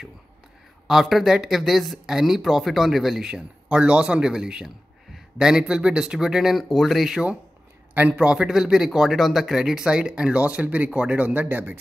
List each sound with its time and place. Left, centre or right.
0.8 s speech: centre; by 11.8 s right